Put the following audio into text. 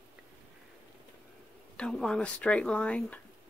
Don't want a straight line.